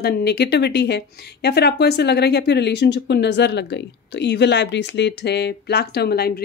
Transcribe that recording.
Negativity है, या फिर आपको ऐसा लग रहा है कि आपकी रिलेशनशिप को नज़र लग गई, तो ईविल आई ब्रेसलेट है, ब्लैक टर्मलाइन।